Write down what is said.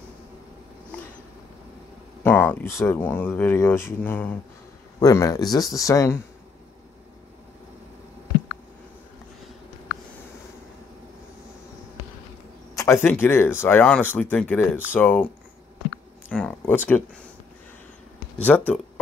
Oh, you said one of the videos you know. Wait a minute, is this the same? I think it is. I honestly think it is. So, let's get... Is that the...